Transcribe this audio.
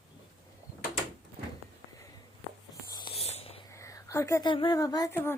Arkadaşlar merhaba, ben de.